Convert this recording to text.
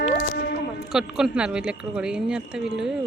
కొట్టుకుంటున్నారు వీళ్ళు ఇక్కడ కూడా. ఏం చేస్తా వీళ్ళు?